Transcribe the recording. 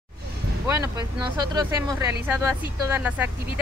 Bueno, pues nosotros hemos realizado así todas las actividades.